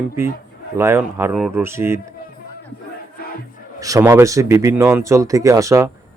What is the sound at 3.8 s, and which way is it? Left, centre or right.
Speech, centre.